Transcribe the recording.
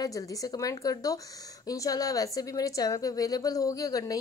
जल्दी से कमेंट कर दो। इंशाल्लाह वैसे भी मेरे चैनल पे अवेलेबल होगी, अगर नहीं।